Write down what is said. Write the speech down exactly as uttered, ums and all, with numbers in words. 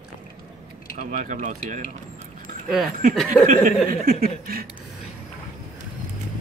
คำว่ากับเราเสียเลยเนาะ เออ